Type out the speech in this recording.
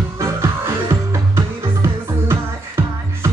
Baby's dancing like.